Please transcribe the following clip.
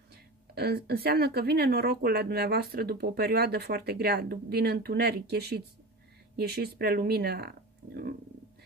Înseamnă că vine norocul la dumneavoastră după o perioadă foarte grea, din întuneric ieșiți spre lumină.